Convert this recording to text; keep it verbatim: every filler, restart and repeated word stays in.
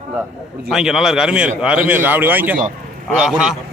வாங்கிக்க, நல்லா இருக்கு, அருமையாக இருக்கு, அருமையாக இருக்கு. அப்படி வாங்கிக்க. ஆஹா.